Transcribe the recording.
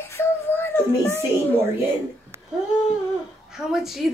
Let me see, Morgan. How much do you